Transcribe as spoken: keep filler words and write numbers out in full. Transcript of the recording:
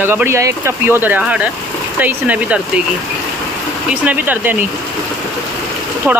बढ़िया एक टपियो धरा हड़ तो इसने भी धर देगी, इसने भी धर देनी थोड़ा।